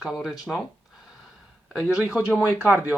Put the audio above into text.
Kaloryczną. Jeżeli chodzi o moje cardio,